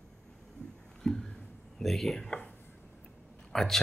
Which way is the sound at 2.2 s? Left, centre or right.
Left.